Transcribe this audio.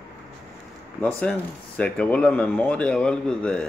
No sé, se acabó la memoria o algo de